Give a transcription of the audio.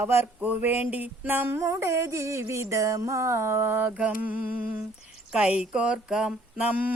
അവർക്കു വേണ്ടി നമ്മുടെ ജീവിതമാകം. കൈകോർക്കാം.